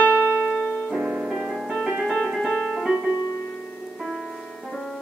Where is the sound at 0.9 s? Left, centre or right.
Centre.